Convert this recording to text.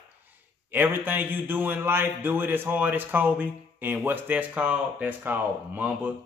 Everything you do in life, do it as hard as Kobe. And what's that's called? That's called Mamba.